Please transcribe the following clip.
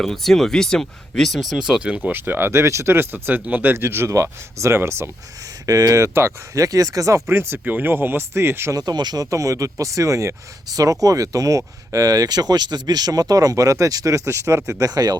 Ціну 8 8700 він коштує, а 9400 — це модель DG2 з реверсом. Так, як я і сказав, в принципі, у нього мости, що на тому, що на тому, йдуть посилені 40-ві, тому якщо хочете з більшим мотором, берете 404 DHL.